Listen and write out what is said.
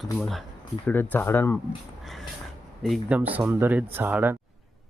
तुम्हाला इकडे झाडां एकदम सौंदर्य झाडां.